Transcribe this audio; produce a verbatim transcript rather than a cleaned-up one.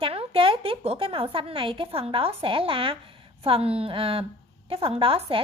Trắng kế tiếp của cái màu xanh này, cái phần đó sẽ là phần à, cái phần đó sẽ.